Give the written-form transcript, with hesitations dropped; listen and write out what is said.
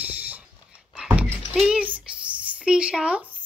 These seashells.